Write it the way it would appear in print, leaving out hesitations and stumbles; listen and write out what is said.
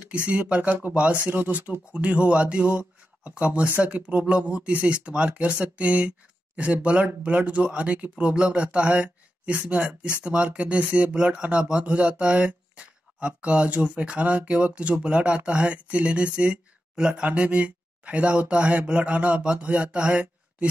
किसी भी प्रकार को बवासीर हो दोस्तों, खूनी हो आदि हो, आपका मस्सा की प्रॉब्लम हो तो इसे इस्तेमाल कर सकते हैं। जैसे ब्लड जो आने की प्रॉब्लम रहता है, इसमें इस्तेमाल करने से ब्लड आना बंद हो जाता है। आपका जो पैखाना के वक्त जो ब्लड आता है, इसे लेने से ब्लड आने में फायदा होता है, ब्लड आना बंद हो जाता है। तो।